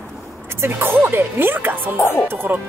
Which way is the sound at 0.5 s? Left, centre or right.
Right.